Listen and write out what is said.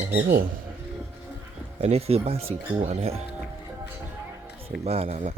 โอ้โห อันนี้คือบ้านสิงตัวนะฮะ ส่วนบ้านอะไร